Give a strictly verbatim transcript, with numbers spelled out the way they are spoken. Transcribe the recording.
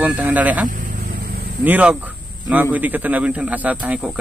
ᱵᱚᱱ ᱛᱟᱦᱮᱸ ᱫᱟᱲᱮᱭᱟᱜᱼᱟ ᱱᱤᱨᱚᱜ ᱱᱚᱣᱟ ᱠᱚ ᱤᱫᱤ ᱠᱟᱛᱮ ᱟᱹᱵᱤᱱ ᱴᱷᱮᱱ ᱟᱥᱟ ᱛᱟᱦᱮᱸ ᱠᱚᱜ।